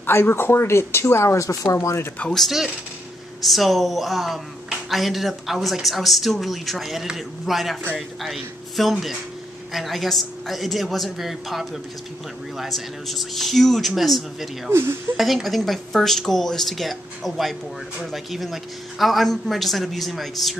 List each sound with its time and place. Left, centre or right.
0.0 s speech: left
3.4 s a man's voice: centre
14.7 s speech: right
15.1 s speech: centre